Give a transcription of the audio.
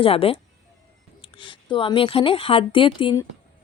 যাবে। তো আমি এখানে হাত দিয়ে 3